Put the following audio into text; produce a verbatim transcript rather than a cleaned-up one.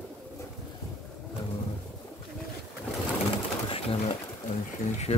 Kuşlara alışveriş.